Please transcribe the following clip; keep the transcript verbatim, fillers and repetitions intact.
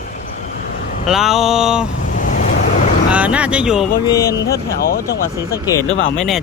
เรา เอ่อน่าจะอยู่บริเวณแถวๆจังหวัดศรีสะเกษหรือเปล่าไม่แน่